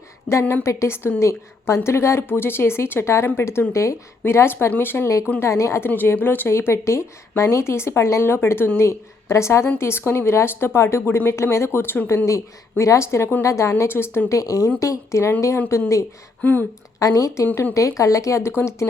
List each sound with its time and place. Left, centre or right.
0.3 s speech: left
3.7 s speech: left
4.2 s speech: left
5.4 s speech: left
5.8 s speech: left
6.5 s speech: left
13.8 s speech: left
14.3 s speech: left
14.8 s speech: left
16.4 s speech: left
17.0 s speech: left
17.4 s speech: left
17.7 s speech: left